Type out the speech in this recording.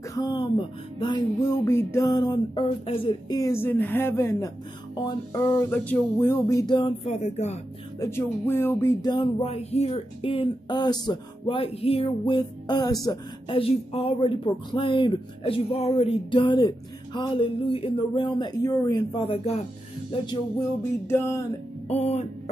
Come, thy will be done on earth as it is in heaven. On earth, let your will be done, Father God. Let your will be done right here in us, right here with us, as you've already proclaimed, as you've already done it. Hallelujah. In the realm that you're in, Father God. Let your will be done on